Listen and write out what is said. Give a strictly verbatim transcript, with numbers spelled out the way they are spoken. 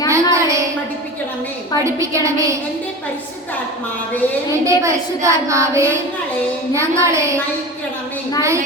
ഞങ്ങളെ പഠിപ്പിക്കണമേ. പഠിപ്പിക്കണമേ. എന്റെ പരിശുദ്ധാത്മാവേ, എന്റെ പരിശുദ്ധാത്മാവേ, ഞങ്ങളെ ഞങ്ങളെ നയിക്കണമേ. നയിക്കണമേ.